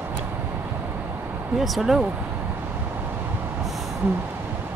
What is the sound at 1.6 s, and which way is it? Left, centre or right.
Speech, centre.